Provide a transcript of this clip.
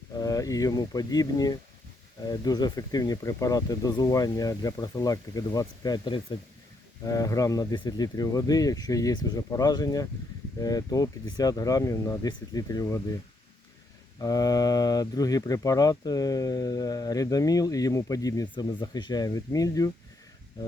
і йому подібні. Дуже ефективні препарати, дозування для профілактики 25-30 грам на 10 літрів води. Якщо є вже пораження, то 50 грамів на 10 літрів води. Другий препарат Ридоміл і йому подібні, це ми захищаємо від мільдю.